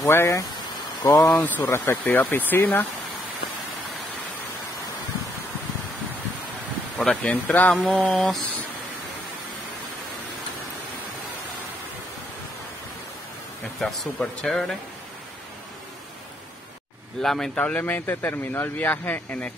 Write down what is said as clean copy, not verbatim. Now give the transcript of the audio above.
Jueguen con su respectiva piscina. Por aquí entramos. Está súper chévere. Lamentablemente terminó el viaje en este